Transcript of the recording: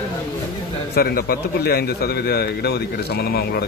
sir, இந்த 10.5% இடஒதுக்கீடு சம்பந்தமா உங்களோட